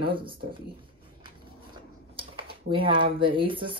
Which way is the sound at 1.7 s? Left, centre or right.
Centre.